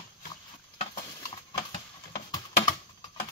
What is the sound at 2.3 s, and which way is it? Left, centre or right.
Computer keyboard, centre.